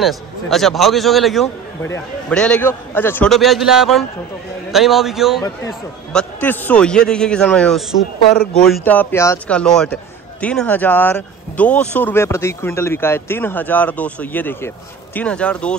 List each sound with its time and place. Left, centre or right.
0.0 s speech: centre